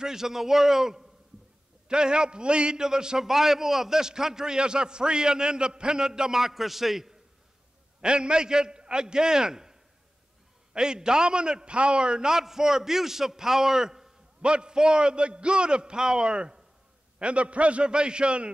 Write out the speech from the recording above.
In the world to help lead to the survival of this country as a free and independent democracy and make it again a dominant power, not for abuse of power, but for the good of power and the preservation.